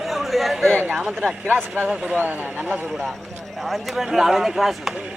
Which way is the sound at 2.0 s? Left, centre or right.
Right.